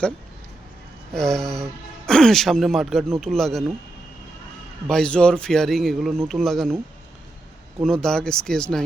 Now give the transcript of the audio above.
সামনে মাঠগার্ড নতুন লাগানো, বাইজর ফেয়ারিং এগুলো নতুন লাগানো, কোনো দাগ স্কেচ নাই।